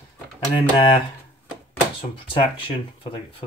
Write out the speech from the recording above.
And in there, some protection for the